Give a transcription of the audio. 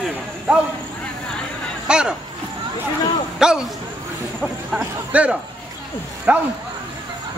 Down. 12। Down. 13। Down.